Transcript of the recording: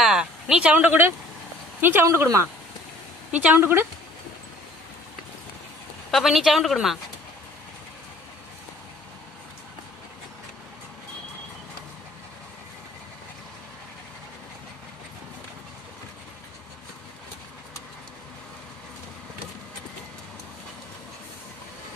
நீ சவுண்டு கொடு, நீ சவுண்டு கொடுமா, நீ சவுண்டு கொடு பாப்பா, நீ சவுண்டு கொடுமா.